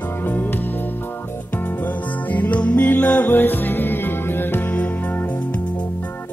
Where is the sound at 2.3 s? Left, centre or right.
Left.